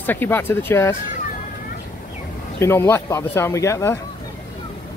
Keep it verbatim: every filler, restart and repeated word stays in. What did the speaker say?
Take you back to the chairs. Be none left by the time we get there.